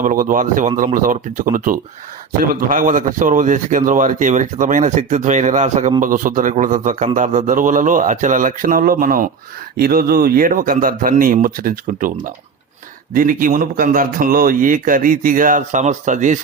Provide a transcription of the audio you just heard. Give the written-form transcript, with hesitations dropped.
ద్వాదశి వందనములు సమర్పించుకొనుచు శ్రీమద్ భాగవత కృష్ణవరవ దేశికేంద్ర వారిచే విరచితమైన శక్తిద్వయ నిరాసకంబకు శుద్ధ కందార్థ దరువులలో అచల లక్షణంలో మనం ఈరోజు 7వ కందార్థాన్ని ముచ్చటించుకుంటూ ఉన్నాం. దీనికి మునుపు కందార్థంలో ఏకరీతిగా సమస్త దేశ